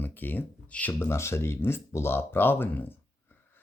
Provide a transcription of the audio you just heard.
Щоб наша рівність була правильною.